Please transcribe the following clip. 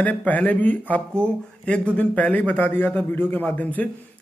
मैंने पहले भी आपको एक दो दिन पहले ही बता दिया था वीडियो के माध्यम से।